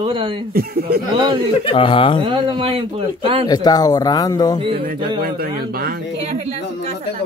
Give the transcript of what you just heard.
Ajá. Eso es lo más importante. Estás ahorrando. Sí, tenés ya cuenta en el banco. No tengo.